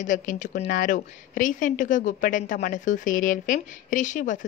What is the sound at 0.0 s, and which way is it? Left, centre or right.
A woman's voice, left.